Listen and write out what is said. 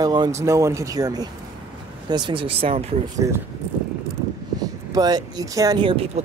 Lungs, no one could hear me. Those things are soundproof, dude. But you can hear people.